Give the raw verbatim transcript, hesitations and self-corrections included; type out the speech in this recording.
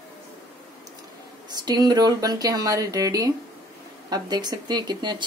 Steam role बनके हमारे ready है। आप देख सकते हैं कितने अच्छे।